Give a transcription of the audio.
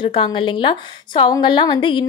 இருக்காங்க இல்லைங்களா? ஸோ அவங்கெல்லாம் வந்து இன்னும்